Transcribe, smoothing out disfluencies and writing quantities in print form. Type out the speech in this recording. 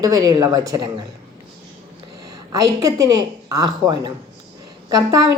വരെയുള്ള വചനങ്ങൾ. ഐക്യത്തിന് ആഹ്വാനം. കർത്താവിന്റെ.